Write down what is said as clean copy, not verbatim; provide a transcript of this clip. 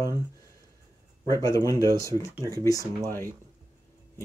Right by the window so there could be some light.